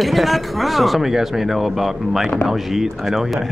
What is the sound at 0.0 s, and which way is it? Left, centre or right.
A man's voice, centre.